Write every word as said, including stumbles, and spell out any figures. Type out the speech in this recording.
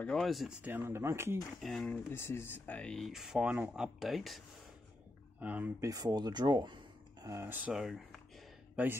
Hi guys, it's Down Under Monkey, and this is a final update um, before the draw. Uh, so basically